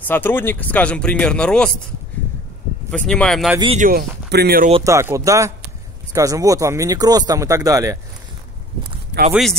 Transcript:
Сотрудник, скажем, примерно рост. Поснимаем на видео, к примеру, вот так вот, да? Скажем, вот вам миникросс там и так далее. А вы